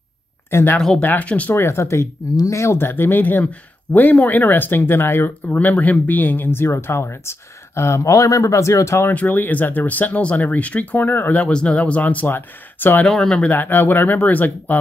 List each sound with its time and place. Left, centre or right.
0.5 s speech: left
0.7 s speech: centre
1.0 s speech: centre
1.5 s speech: left
9.1 s speech: left
13.0 s speech: centre
13.5 s speech: left